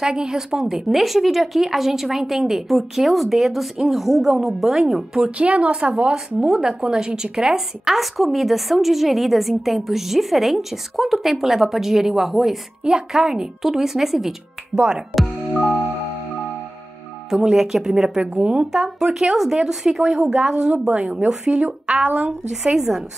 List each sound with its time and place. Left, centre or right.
0.0 s a woman's voice: centre
5.4 s a woman's voice: right; by 14.3 s centre
14.8 s a woman's voice: right
17.3 s a woman's voice: centre; by 22.3 s right
22.5 s speech: centre